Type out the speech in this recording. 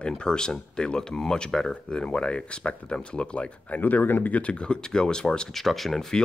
In person, they looked much better than what I expected them to look like. I knew they were going to be good to go as far as construction and feel.